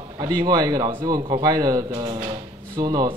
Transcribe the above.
啊，另外一个老师问 Copilot 的 Suno。